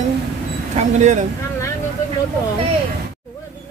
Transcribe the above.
ខំគ្នាហ្នឹង ខំណាមានដូចមុតផង។